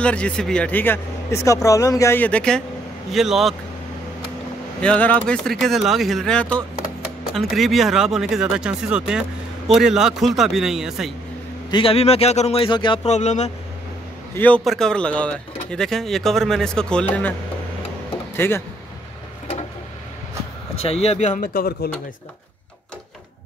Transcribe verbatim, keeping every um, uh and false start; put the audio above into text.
जे C B है, ठीक है। इसका प्रॉब्लम क्या है, ये देखें, ये लॉक, ये अगर आपका इस तरीके से लॉक हिल रहा है तो अनकरीब ये ख़राब होने के ज़्यादा चांसेस होते हैं और ये लॉक खुलता भी नहीं है सही, ठीक है। अभी मैं क्या करूँगा, इसका क्या प्रॉब्लम है, ये ऊपर कवर लगा हुआ है, ये देखें, ये कवर मैंने इसका खोल लेना है, ठीक है। अच्छा, ये अभी हमें कवर खोलूँगा इसका।